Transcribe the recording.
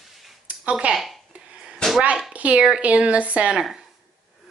Okay, right here in the center.